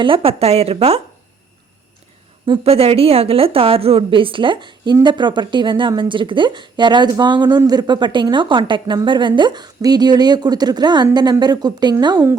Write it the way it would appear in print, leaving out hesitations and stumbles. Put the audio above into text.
விலை 10,000 ரூபாய். 30 அடி அகல தார் ரோட் பேஸில் இந்த ப்ராப்பர்ட்டி வந்து அமைஞ்சிருக்குது. யாராவது வாங்கணும்னு விருப்பப்பட்டீங்கன்னா காண்டாக்ட் நம்பர் வந்து வீடியோலேயே கொடுத்துருக்குறேன். அந்த நம்பரை கூப்பிட்டிங்கன்னா.